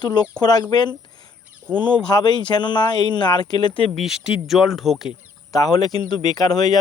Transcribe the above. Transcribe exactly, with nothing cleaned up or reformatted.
লক্ষ্য রাখবেন, কোনোভাবেই যেন না এই নারকেলেতে বৃষ্টির জল ঢোকে, তাহলে কিন্তু বেকার হয়ে যাবে।